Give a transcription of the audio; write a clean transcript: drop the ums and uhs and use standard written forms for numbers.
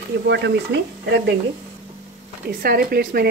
ये पॉट हम इसमें रख देंगे। ये सारे प्लेट्स मैंने।